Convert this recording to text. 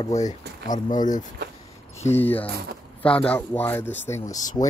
Broadway Automotive. He found out why this thing was swaying.